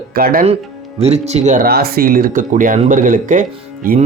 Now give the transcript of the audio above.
கடன் விருச்சிக ராசியில் இருக்கக்கூடிய அன்பர்களுக்கு.